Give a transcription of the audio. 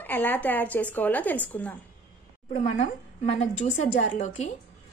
ఎలా తయారు చేసుకోవాలో తెలుసుకుందాం. ఇప్పుడు మనం మన జ్యూసర్ జార్లోకి